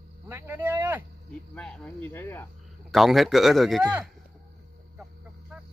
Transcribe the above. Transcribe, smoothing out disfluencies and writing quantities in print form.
Mạnh lên đi anh ơi. Địt mẹ mày nhìn thấy được. Cong hết cỡ rồi kìa.